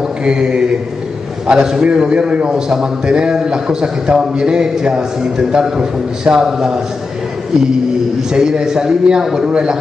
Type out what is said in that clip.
Que al asumir el gobierno íbamos a mantener las cosas que estaban bien hechas e intentar profundizarlas y seguir en esa línea. Bueno, una de las